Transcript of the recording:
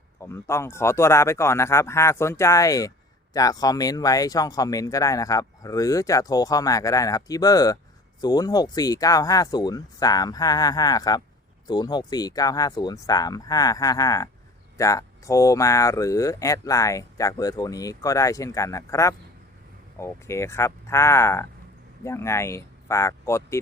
ผมต้องขอตัวลาไปก่อนนะครับ หากสนใจจะคอมเมนต์ไว้ช่องคอมเมนต์ก็ได้นะครับ หรือจะโทรเข้ามาก็ได้นะครับ ที่เบอร์ 0649503555 ครับ 0649503555 จะโทรมาหรือแอดไลน์จากเบอร์โทรนี้ก็ได้เช่นกันนะครับ โอเคครับ ถ้า ยังไงฝากกดติด